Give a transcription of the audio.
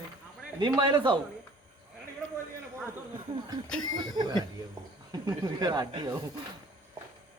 നീ മൈനസ് ആവും, അടിയാവും.